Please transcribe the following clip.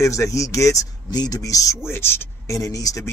That he gets need to be switched, and it needs to be.